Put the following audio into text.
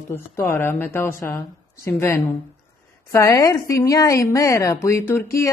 Τους τώρα με τα όσα συμβαίνουν. Θα έρθει μια ημέρα που η Τουρκία